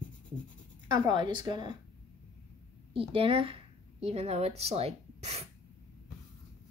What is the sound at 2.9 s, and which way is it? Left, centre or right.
A woman's voice, right.